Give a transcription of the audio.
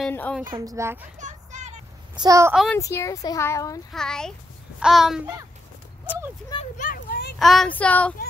When Owen comes back. So Owen's here. Say hi, Owen. Hi. So.